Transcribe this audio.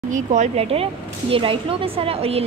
ये gall bladder है, ये राइट लोब है सारा और ये।